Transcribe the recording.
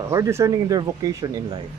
Who are discerning in their vocation in life.